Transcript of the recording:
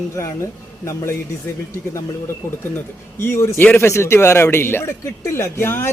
ആണ് നമ്മൾ ഈ ഡിസേബിലിറ്റിക്ക് നമ്മളിവിടെ കൊടുക്കുന്നത്. ഈ ഒരു ഫെസിലിറ്റി വേറെ എവിടെയില്ല, ഇവിടെ കിട്ടില്ല.